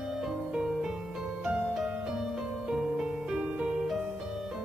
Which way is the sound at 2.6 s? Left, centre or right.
Centre.